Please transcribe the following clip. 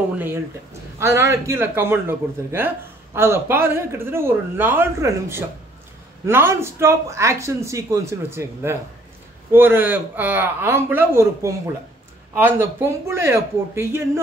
உன்னையன்ட்டு. அதனால் கீழே கமெண்டில் கொடுத்துருக்கேன், அதை பாருங்கள். கிட்டத்தட்ட ஒரு 4.5 நிமிஷம் நான் ஸ்டாப் ஆக்ஷன் சீக்வன்ஸ்னு வச்சுக்கோங்களேன். ஒரு ஆம்பளை ஒரு பொம்பளை, அந்த பொம்பளையை போட்டு என்ன